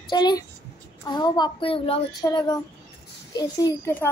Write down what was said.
चलें, I hope आपको ये व्लॉग अच्छा लगा। इसी के साथ।